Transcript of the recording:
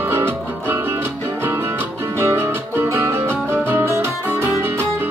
(no speech)